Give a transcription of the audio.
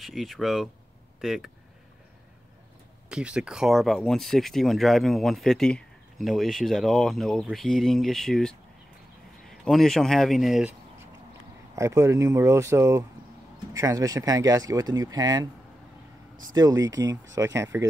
Each row thick. Keeps the car about 160 when driving, 150. No issues at all, no overheating issues. Only issue I'm having is I put a new Moroso transmission pan gasket with the new pan. Still leaking, so I can't figure